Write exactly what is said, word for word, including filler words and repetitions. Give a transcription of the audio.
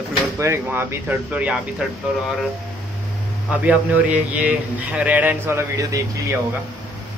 Floor पर, वहाँ भी थर्ड फ्लोर, यहाँ भी थर्ड फ्लोर। और अभी आपने और ये ये रेड हैंड्स वाला वीडियो देख ही लिया होगा।